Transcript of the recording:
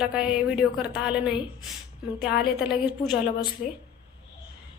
काय व्हिडिओ करता आलं नाही. मग ते आले तर लगेच पूजाला बसले.